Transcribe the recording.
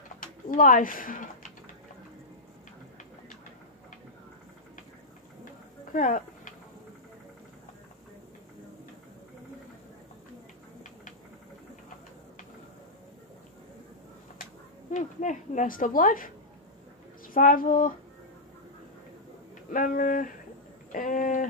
Life. Crap. There. Nest of Life. Survival. Member.